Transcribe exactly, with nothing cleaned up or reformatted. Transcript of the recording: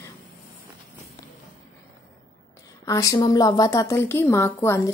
ఆశ్రమంలో అవ్వాతాతలకి మాకు అందరికీ.